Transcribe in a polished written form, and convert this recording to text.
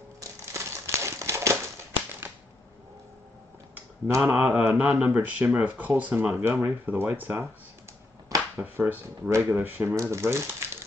Non-numbered shimmer of Colson Montgomery for the White Sox. Our first regular shimmer of the break.